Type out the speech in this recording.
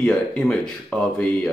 Image of a